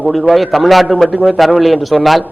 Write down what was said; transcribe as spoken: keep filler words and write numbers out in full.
கோடி ரூபாயை தமிழ்நாட்டு மட்டுமே தரவில்லை என்று சொன்னால்.